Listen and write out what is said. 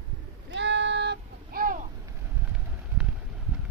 Крепко!